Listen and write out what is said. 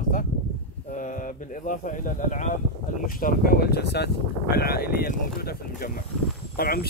بالإضافة إلى الألعاب المشتركة والجلسات العائلية الموجودة في المجمع. طبعا.